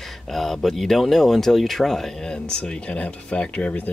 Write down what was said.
But you don't know until you try, and so you kind of have to factor everything.